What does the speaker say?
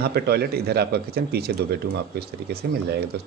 यहाँ पे टॉयलेट, इधर आपका किचन, पीछे 2 बेडरूम आपको इस तरीके से मिल जाएगा दोस्तों।